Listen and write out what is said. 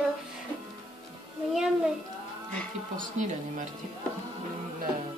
Mňami. Ti po snídani, Marti. Ne.